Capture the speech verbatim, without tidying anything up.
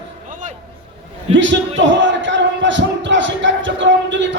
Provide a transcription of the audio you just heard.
নিষিদ্ধ হওয়ার কারণ বা সন্ত্রাসী কার্যক্রম যদি।